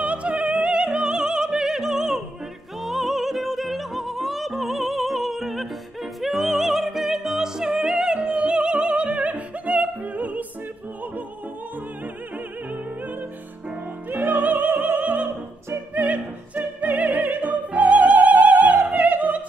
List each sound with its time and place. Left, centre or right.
0.0 s opera: centre
2.8 s music: centre; by 10.4 s right
12.6 s music: right
15.9 s opera: right